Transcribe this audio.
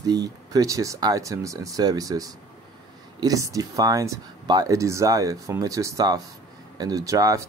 Purchase items and services. It is defined by a desire for mature staff and the drive.